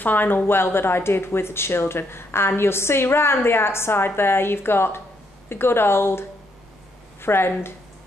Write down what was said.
Final well that I did with the children, and you'll see round the outside there you've got the good old friend.